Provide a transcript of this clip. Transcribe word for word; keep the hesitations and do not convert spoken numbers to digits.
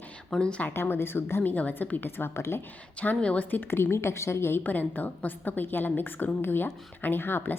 म्हणून साठ्यामध्ये सुद्धा मी गव्हाचं पीठच वापरलं आहे. छान व्यवस्थित क्रीमी टेक्स्चर येईपर्यंत मस्तपैकी याला मिक्स करून घेऊया आणि हा आपला.